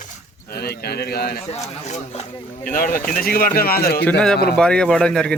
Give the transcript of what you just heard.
చిన్న చేపలు భారీగా పడడం జరిగింది.